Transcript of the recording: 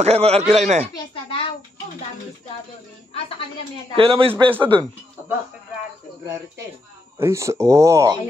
Kaya ko arkilay na eh. Piyesta daw. Oh, dami isda doon eh. Ah, sa kanila may handa. Kailan mo yung pesta dun? Aba, February 10. Ay, oh.